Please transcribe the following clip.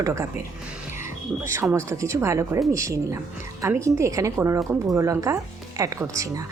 ছোটো কাপের। সমস্ত কিছু ভালো করে মিশিয়ে নিলাম। আমি কিন্তু এখানে কোনো রকম গুঁড়ো লঙ্কা অ্যাড করছি না।